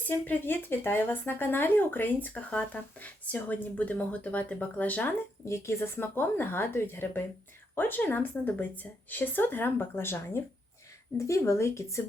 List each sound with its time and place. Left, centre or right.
0.1 s speech: left
5.5 s speech: left